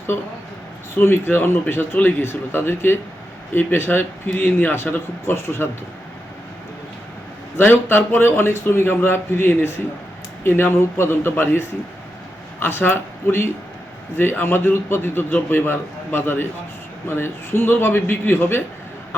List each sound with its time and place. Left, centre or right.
0.9 s a man's voice: left
7.5 s a man's voice: left